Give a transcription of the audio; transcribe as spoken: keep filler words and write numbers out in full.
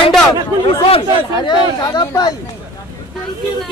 अरे शादाब भाई।